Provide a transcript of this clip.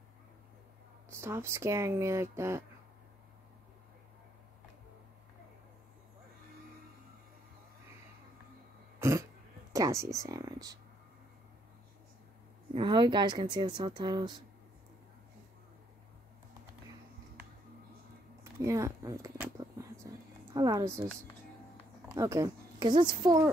Stop scaring me like that. Cassie sandwich. I hope you guys can see the subtitles. Yeah, I'm gonna put my headset. How loud is this? Okay, because it's 4.